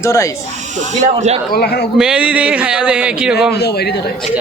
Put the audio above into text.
মেহেদি দেখে খাইয়া দেখে কিরকম।